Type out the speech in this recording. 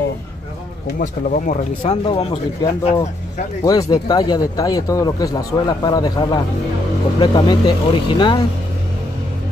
Cómo es que lo vamos realizando, vamos limpiando pues detalle a detalle todo lo que es la suela para dejarla completamente original.